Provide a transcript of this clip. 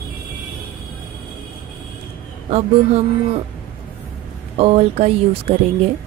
अब हम ऑल का यूज़ करेंगे।